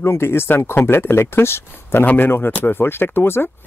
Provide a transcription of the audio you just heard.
Die ist dann komplett elektrisch. Dann haben wir noch eine 12-Volt-Steckdose.